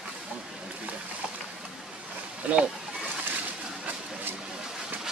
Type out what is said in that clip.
Hello.